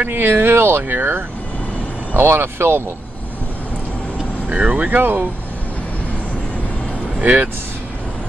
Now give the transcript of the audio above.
Hill here. I want to film them. Here we go. It's